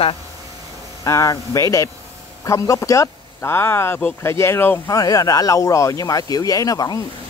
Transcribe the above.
Vẻ đẹp không góc chết đó, vượt thời gian luôn. Nó nghĩ là đã lâu rồi nhưng mà kiểu dáng nó vẫn.